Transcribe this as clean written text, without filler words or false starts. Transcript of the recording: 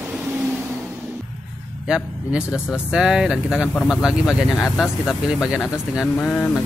Yap, ini sudah selesai dan kita akan format lagi bagian yang atas. Kita pilih bagian atas dengan menekan.